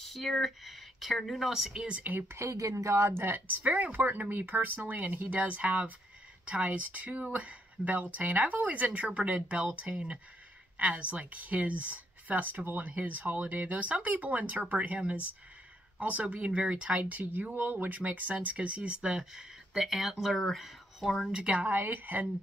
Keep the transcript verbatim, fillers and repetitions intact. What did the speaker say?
Here, Cernunnos is a pagan god that's very important to me personally, and he does have ties to Beltane. I've always interpreted Beltane as like his festival and his holiday, though some people interpret him as also being very tied to Yule, which makes sense because he's the the antler horned guy, and